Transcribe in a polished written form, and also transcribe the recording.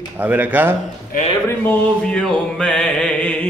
A ver acá. Every move you make.